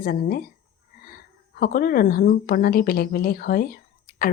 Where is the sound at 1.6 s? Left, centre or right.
Left.